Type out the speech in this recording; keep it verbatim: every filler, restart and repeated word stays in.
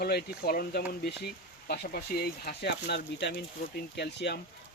হলো এটি ফলন যেমন বেশি, পাশাপাশি এই ঘাসে আপনার vitamin, protein, calcium.